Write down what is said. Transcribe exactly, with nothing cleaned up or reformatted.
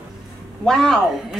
Wow.